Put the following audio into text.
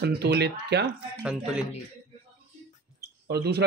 संतुलित। क्या? संतुलित। और दूसरा।